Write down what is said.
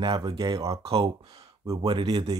Navigate or cope with what it is that